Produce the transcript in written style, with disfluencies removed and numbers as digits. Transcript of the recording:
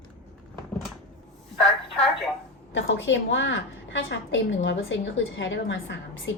Starts charging. แต่เขาเคลมว่าถ้าชาร์จเต็ม 100%ก็คือจะใช้ได้ประมาณ 30